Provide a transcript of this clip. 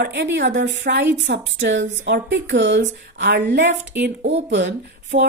Any other fried substance or pickles are left in open for